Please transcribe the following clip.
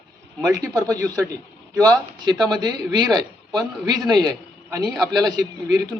Multipurpose यूजसाठी किंवा शेतामध्ये विहीर आहे पण वीज नाही आहे आणि आपल्याला विहिरीतून.